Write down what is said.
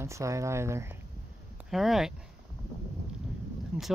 That side either. All right. Until